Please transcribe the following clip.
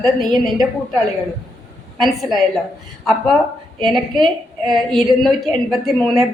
നീ നിന്റെ കൂട്ടാളികളും. മനസ്സിലായല്ലോ? അപ്പോൾ എനിക്ക് 283.